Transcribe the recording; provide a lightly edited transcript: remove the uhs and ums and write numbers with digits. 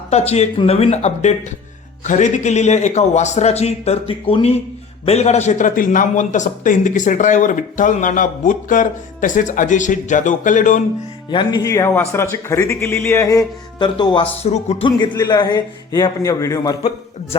आत्ताची एक नवीन अपडेट खरेदी केलेली आहे एका वासराची, तर ती कोणी? बैलगाडा क्षेत्रातील नामवंत सप्त हिंद केसरी ड्रायव्हर विठ्ठल नाना बुतकर तसेच अजय शेठ जाधव कलेढोण यांनीही या वासराची खरेदी केलेली आहे. तर तो वासरू कुठून घेतलेला आहे हे आपण या व्हिडिओमार्फत.